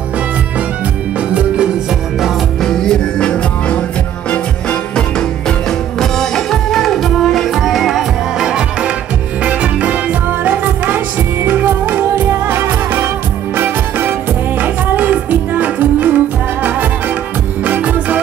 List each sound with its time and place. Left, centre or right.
2.6 s music: centre
5.9 s music: centre
9.4 s music: right
14.6 s music: right
17.6 s music: right